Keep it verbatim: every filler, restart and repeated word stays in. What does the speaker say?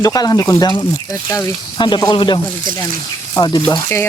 Duka lang kung damo na. Tawis. Handa pa ko daw. Kadami. Ah, di ba? Kaya.